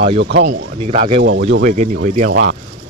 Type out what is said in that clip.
有空你打给我，我就会给你回电话。